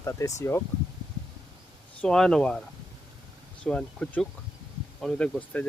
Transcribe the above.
Tate siyok. Suan war. Suan kuchuk. Olude goste.